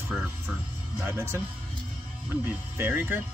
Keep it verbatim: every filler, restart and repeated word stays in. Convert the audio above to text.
For, for badminton. Wouldn't be very good.